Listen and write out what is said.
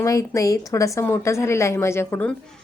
माहीत नाही, थोडासा मोठा झालेला आहे माझ्याकडून.